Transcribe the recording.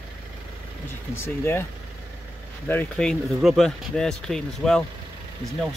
As you can see there, very clean. The rubber there's clean as well. There's no